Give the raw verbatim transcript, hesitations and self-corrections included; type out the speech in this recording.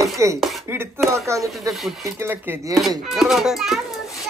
എടുത്തു നോക്കാഞ്ഞിട്ട് കുട്ടിക്കുള്ള കെതിയേട്. ഇങ്ങോട്ട് നോട്ടെ.